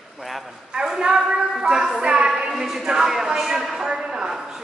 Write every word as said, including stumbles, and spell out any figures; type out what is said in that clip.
What happened? I would not rear cross that, and you did not light up hard enough.